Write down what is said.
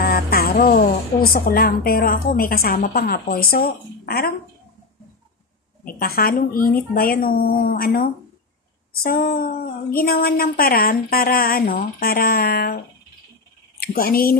Taro, usok lang. Pero ako may kasama pang apoy. So, parang may kahalong init ba yan o ano? So, ginawan ng paraan para ano, para kung ano yung